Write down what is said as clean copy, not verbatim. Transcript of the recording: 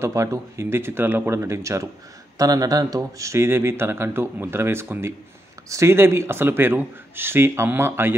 పాటు హిందీ చిత్రాల్లో కూడా నటించారు. తన నటనతో శ్రీదేవి తనకంటూ ముద్ర వేసుకుంది. శ్రీదేవి అసలు పేరు శ్రీ అమ్మ.